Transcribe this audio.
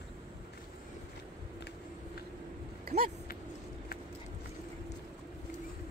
Come on.